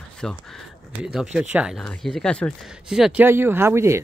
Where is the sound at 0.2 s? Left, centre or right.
Centre.